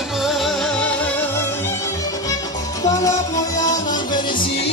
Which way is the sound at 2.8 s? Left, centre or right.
Centre.